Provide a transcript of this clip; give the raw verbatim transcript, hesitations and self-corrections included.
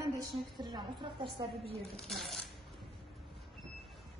Mən də işimi bitirirəm. Oturaq dərslərdə bir yerdə oxuyaq.